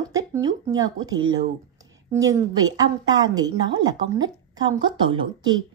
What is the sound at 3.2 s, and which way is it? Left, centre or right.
Speech, centre.